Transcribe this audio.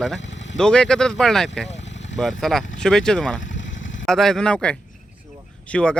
ना, दोघं एकत्रच पळणार आहेत काय? बरं, चला, शुभेच्छा तुम्हाला. दादा, ह्याचं नाव काय? शिवा.